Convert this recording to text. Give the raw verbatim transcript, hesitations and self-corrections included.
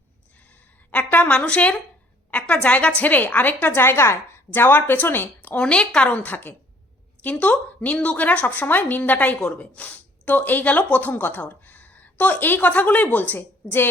একটা মানুষের একটা জায়গা ছেড়ে আরেকটা জায়গায় যাওয়ার পেছনে অনেক কারণ থাকে, কিন্তু নিন্দুকেরা সবসময় নিন্দাটাই করবে। তো এই গেল প্রথম কথা ওর। তো এই কথাগুলোই বলছে যে।